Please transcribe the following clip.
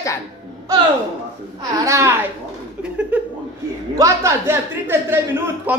Cara. Oh, caralho. 4-0, 33 minutos.